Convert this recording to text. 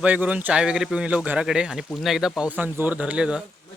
बाई करून चाय वगैरे पिऊन येलो घराकडे आणि पुन्हा एकदा पावसान जोर धरलेलं.